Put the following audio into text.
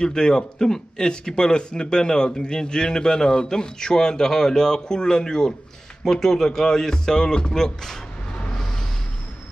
Yaptım. Eski parasını ben aldım. Zincirini ben aldım. Şu anda hala kullanıyorum. Motor da gayet sağlıklı.